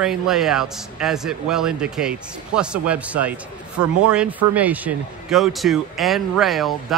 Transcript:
Layouts, as it well indicates, plus a website. For more information, go to nrail.com.